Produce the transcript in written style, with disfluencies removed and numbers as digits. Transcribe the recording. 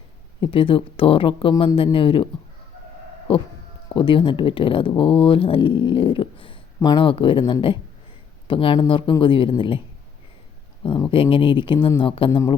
ഇപ്പോൾ ഇത് തുറക്കുമ്പം തന്നെ ഒരു കൊതി വന്നിട്ട് പറ്റുമല്ലോ, അതുപോലെ നല്ലൊരു മണമൊക്കെ വരുന്നുണ്ടേ. ഇപ്പം കാണുന്നവർക്കും കൊതി വരുന്നില്ലേ? അപ്പോൾ നമുക്ക് എങ്ങനെ ഇരിക്കുന്നെന്ന് നോക്കാം. നമ്മൾ.